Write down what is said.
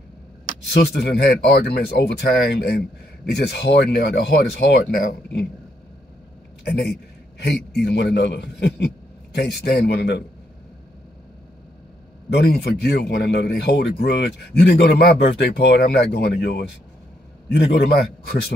Sisters and had arguments over time, and they just hard now. Their heart is hard now. And they hate one another. Can't stand one another. Don't even forgive one another. They hold a grudge. You didn't go to my birthday party. I'm not going to yours. You didn't go to my Christmas.